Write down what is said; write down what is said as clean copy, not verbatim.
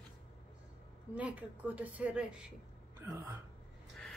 Nekako da se reši. Da.